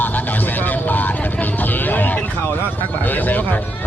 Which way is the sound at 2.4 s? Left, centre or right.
Left.